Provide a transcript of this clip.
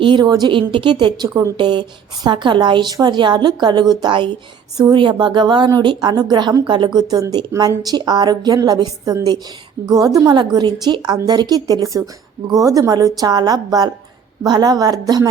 ఈరోజు ఇంటికి తెచ్చుకుంటే సకల ఐశ్వర్యాలు కలుగుతాయి. సూర్య భగవానుడి అనుగ్రహం కలుగుతుంది. మంచి ఆరోగ్యం లభిస్తుంది. గోధుమల గురించి అందరికీ తెలుసు. గోధుమలు చాలా బలవర్ధమైన.